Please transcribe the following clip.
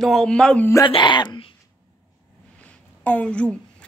No more nothing on you.